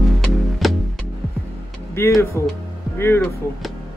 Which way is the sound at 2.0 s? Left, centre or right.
Centre.